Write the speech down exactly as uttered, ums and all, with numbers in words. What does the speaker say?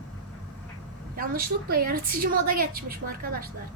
Yanlışlıkla yaratıcı moda geçmişim arkadaşlar.